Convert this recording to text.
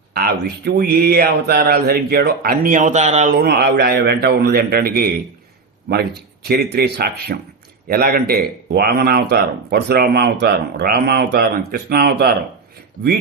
ఆ విష్ణువు ఏ ఏ అవతారాలు ధరించాడో అన్ని అవతారాల్లోనూ ఆవిడ ఆయన వెంట ఉన్నది అంటానికి మనకి చరిత్రే సాక్ష్యం. ఎలాగంటే వామనావతారం, పరశురామావతారం, రామావతారం, కృష్ణావతారం.